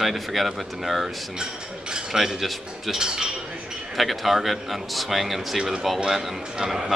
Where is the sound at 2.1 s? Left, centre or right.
Centre.